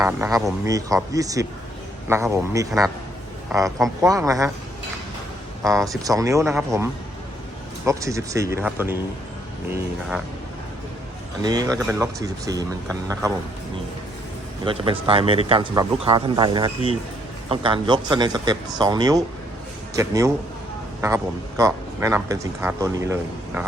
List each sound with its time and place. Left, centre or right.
0.0 s speech: centre
5.6 s speech: centre
11.4 s speech: centre
14.6 s speech: centre